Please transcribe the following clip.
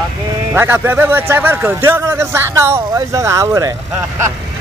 Lah kabeh buat ceper gondrong kalau kesakno, kok iso ngawur ya.